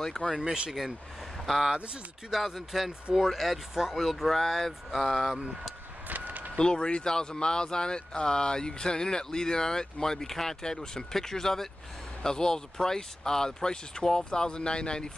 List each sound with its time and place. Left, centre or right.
0.2 s speech: centre
5.4 s speech: right
6.0 s vehicle: right
6.6 s speech: left